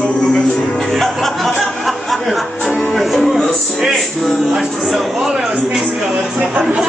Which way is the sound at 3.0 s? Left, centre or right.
Centre.